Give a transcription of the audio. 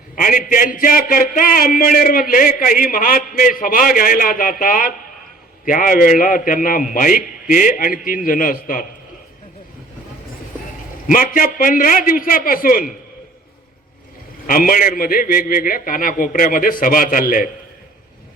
आणि त्यांच्याकरता अंमळनेर मधले काही महात्मे सभा घ्यायला जातात. त्यावेळेला त्यांना माईक ते आणि तीन जण असतात. मागच्या 15 दिवसापासून अंमळनेरमध्ये वेगवेगळ्या कानाकोपऱ्यामध्ये सभा चालल्या आहेत.